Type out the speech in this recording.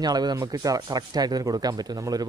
അളവ് നമുക്ക് കറക്റ്റായിട്ട് ഇതിന് കൊടുക്കാൻ പറ്റും. നമ്മളൊരു.